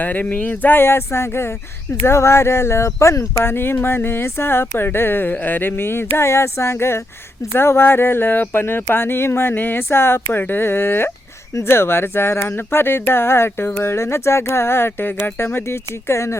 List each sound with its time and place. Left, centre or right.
0.0 s speech: left